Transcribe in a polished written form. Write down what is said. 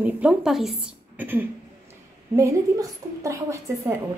Plan par ici. Mais هنا ديما خصكم تطرحوا واحد التساؤل.